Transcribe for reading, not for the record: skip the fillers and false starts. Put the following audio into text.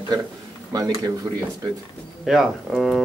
Kar malo neke evforije spet. Ja.